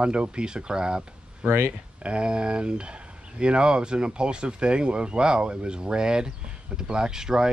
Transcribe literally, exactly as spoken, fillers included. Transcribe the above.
Piece of crap. Right. And, you know, it was an impulsive thing as well. It was red with the black stripe.